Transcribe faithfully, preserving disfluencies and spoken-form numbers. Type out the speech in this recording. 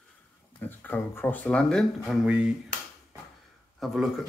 Let's go across the landing and we have a look at